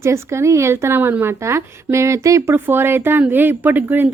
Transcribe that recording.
చేసుకొని వెళ్తున్నాం అనమాట. మేమైతే ఇప్పుడు 4 అవుతుంది, ఇప్పటికి కూడా.